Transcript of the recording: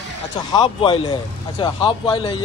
अच्छा, half boil है। अच्छा, हाफ बॉयल है।